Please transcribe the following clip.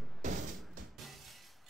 (no speech)